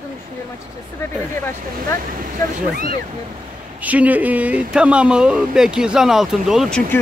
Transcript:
Düşünüyorum açıkçası ve belediye başkanından çalışmasını bekliyorum. Şimdi tamamı belki zan altında olur çünkü.